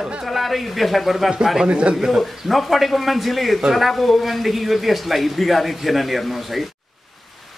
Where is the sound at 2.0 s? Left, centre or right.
Centre.